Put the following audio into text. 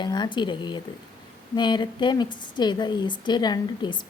തേങ്ങ ചിരകിയത്, നേരത്തെ മിക്സ് ചെയ്ത ഈസ്റ്റ് 2 ടീസ്പൂൺ.